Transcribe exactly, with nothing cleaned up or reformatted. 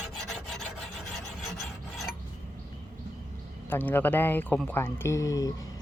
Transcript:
ตอนนี้เราก็ได้คมขวานที่